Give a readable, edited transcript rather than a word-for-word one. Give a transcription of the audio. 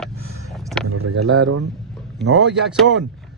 Este me lo regalaron. ¡No, Jackson!